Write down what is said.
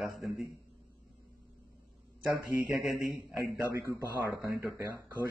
کس دیندی۔ چل ٹھیک ہے کہندی، ایڈا وی کوئی پہاڑ تاں نہیں ٹٹیا، خوش۔